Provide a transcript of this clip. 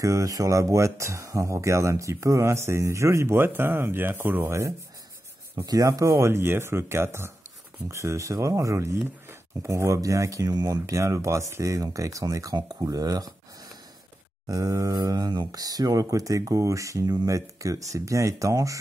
sur la boîte, on regarde un petit peu, hein, c'est une jolie boîte, hein, bien colorée. Donc il est un peu en relief le 4, donc c'est vraiment joli. Donc on voit bien qu'il nous montre bien le bracelet, donc avec son écran couleur. Donc sur le côté gauche, ils nous mettent que c'est bien étanche.